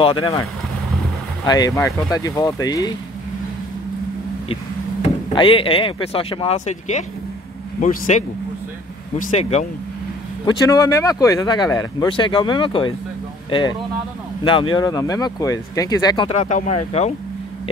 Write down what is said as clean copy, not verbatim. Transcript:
Volta, né, Marcão? Aí, Marcão tá de volta aí. E aí, o pessoal chamava você de quê? Morcego? Morcego. Morcegão. Continua a mesma coisa, tá, galera? Morcegão, a mesma coisa. Morcegão. É. Não melhorou nada, não. Não, melhorou não, mesma coisa. Quem quiser contratar o Marcão,